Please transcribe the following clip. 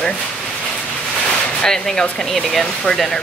I didn't think I was going to eat again for dinner.